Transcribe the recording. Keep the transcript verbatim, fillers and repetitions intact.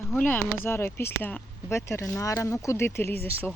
Гуляємо зараз після ветеринара. Ну куди ти лізеш свого?